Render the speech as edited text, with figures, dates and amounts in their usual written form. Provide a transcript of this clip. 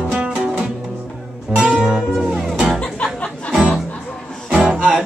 I